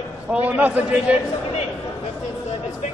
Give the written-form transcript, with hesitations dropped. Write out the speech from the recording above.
Oh, nothing, JJ.